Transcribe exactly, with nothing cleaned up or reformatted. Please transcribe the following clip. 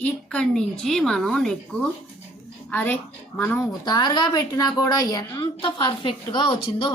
ఇక్కడి నుంచి మనం నెక్కు, అరే మనం ఉతారుగా పెట్టినా కూడా ఎంత పర్ఫెక్ట్గా వచ్చిందో.